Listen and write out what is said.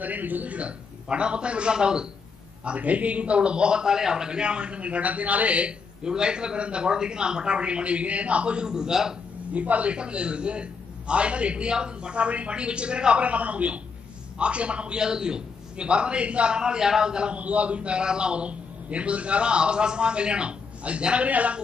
சொல்லி வச்சுட்டார். பணம் மொத்தம் இவர் தான் தவறு. அந்த கைகை கிட்ட உள்ள மோகத்தாலே அவரை கல்யாணம் பண்ணிக்கணும் என்ற எண்ணத்தினாலே இவ்வளவு வயசுல பிறந்த குழந்தைக்கு நான் பட்டாபிஷேகம் பண்ணி வைக்கிறேன்னு அப்ப சொல்லிட்டு இருக்கார். இப்ப அதுல இஷ்டம் இல்லை இவருக்கு. ஆயினால் எப்படியாவது பட்டாபிஷேகம் பண்ணி வச்ச பிறகு அப்புறம் என்ன பண்ண முடியும்? ஆட்சேபம் பண்ண முடியாது இல்லையோ. இங்க பரதனே இருந்தாரானால் யாராவது கலம் கொண்டு வா, வீட்டு தகராறுலாம் வரும் என்பதற்காக தான் அவசரமா கல்யாணம். அது ஜனகரே எல்லாம்.